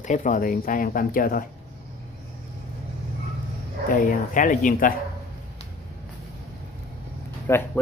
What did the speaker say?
Thép rồi thì chúng ta an tâm chơi thôi. Cây khá là duyên cây. Rồi.